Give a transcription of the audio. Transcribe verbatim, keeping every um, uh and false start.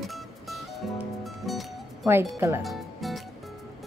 White colour.